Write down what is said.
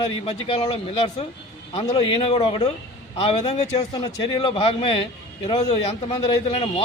ఈ మధ్యకాలంలో మిల్లర్స్, అందులో ఈయన కూడా ఒకడు. ఆ విధంగా చేస్తున్న చర్యలో భాగమే ఈరోజు ఎంతమంది రైతులైనా.